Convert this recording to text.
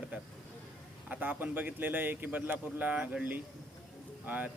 करतात. आता आपण बघितलेलं आहे की बदलापूरला घडली.